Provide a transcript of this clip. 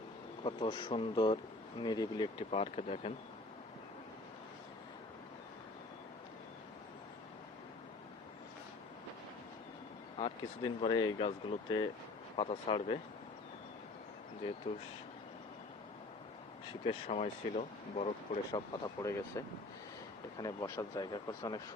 কত সুন্দর নিরিবিলি একটি পার্কে দেখেন। আর কিছুদিন পরে এই গাছগুলোতে পাতা ছাড়বে, যেহেতু শীতের সময় ছিল, বরফ পড়ে সব পাতা পড়ে গেছে। এখানে বসার জায়গা করছে অনেক।